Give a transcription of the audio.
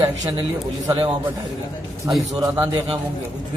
Action नहीं लिए, police वाले वहाँ पर ठहर गए, खाली सूरतान देखे हम होंगे, कुछ भी।